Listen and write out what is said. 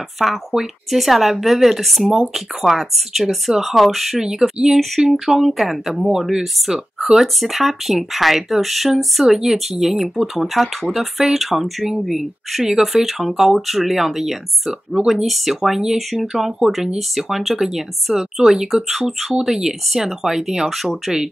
发挥。接下来 Vivid Smoky Quartz 这个色号是一个烟熏妆感的墨绿色，和其他品牌的深色液体眼影不同，它涂的非常均匀，是一个非常高质量的颜色。如果你喜欢烟熏妆，或者你喜欢这个颜色做一个粗粗的眼线的话，一定要收这一。